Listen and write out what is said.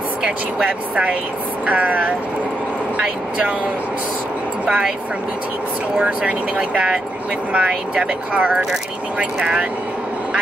Sketchy websites. I don't buy from boutique stores or anything like that with my debit card or anything like that.